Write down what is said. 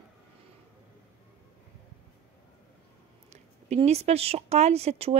بالنسبة للشقه اللي.